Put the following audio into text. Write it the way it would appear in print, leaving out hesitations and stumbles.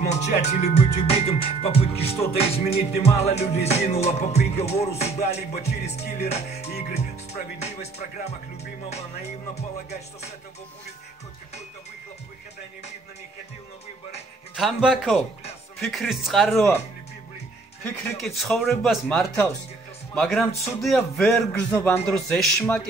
Молчать или быть убитым. В попытке что-то изменить немало людей сгинуло по приговору суда либо через киллера. Игры в справедливость в программах любимого. Наивно полагать, что с этого будет хоть какой-то выхлоп. Выхода не видно, не ходил на выборы. თამბაქო ფიქრის წყაროა. ფიქრი კი ცხოვრებას მართავს, მაგრამ ცუდია ვერ გრძნობ ამ დროს ეშმაკი.